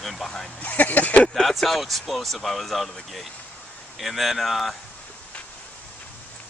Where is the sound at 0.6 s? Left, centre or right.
Left.